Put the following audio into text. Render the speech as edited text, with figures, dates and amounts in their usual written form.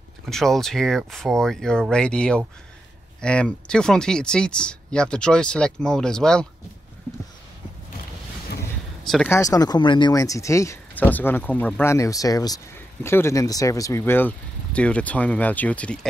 The controls here for your radio. Two front heated seats. You have the drive select mode as well. So the car's going to come with a new NCT. It's also going to come with a brand new service. Included in the service, we will do the timing belt due to the